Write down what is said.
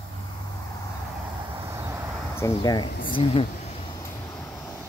And does.